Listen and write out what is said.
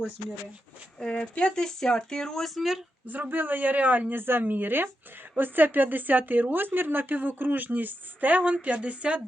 Розміри. 50 розмір. Зробила я реальні заміри. Ось це 50 розмір, напівокружність стегон 50.